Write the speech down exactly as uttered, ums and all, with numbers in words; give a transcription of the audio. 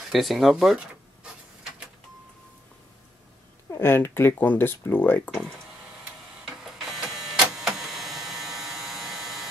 Facing upward, and click on this blue icon.